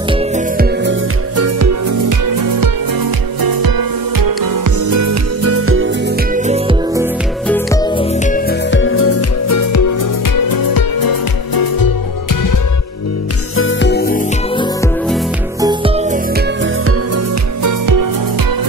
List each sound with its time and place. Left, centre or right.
0.1 s music: centre
0.8 s music: right; by 7.1 s centre
7.4 s music: centre; by 11.9 s left
13.6 s music: left
15.6 s music: centre; by 17.2 s right
17.6 s music: right